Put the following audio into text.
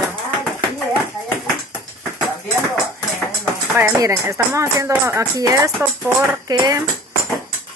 Vaya, miren, estamos haciendo aquí esto porque